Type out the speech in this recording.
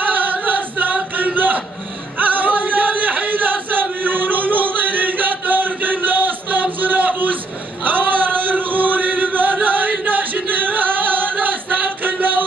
Astaqilla. Awa gali ḥida samyur nuḍiri gadar الناس طمز نافوس. Awar lɣuri lbala inna cni astaqilla.